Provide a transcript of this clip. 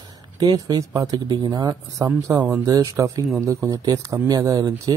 Taste wise பார்த்துக்கிட்டிங்கன்னா சம்சா வந்து stuffing வந்து கொஞ்சம் டேஸ்ட் கம்மியாக தான் இருந்துச்சு.